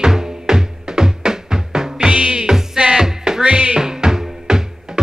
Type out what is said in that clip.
Be set free.